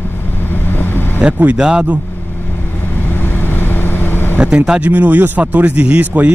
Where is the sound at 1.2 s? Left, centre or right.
Right.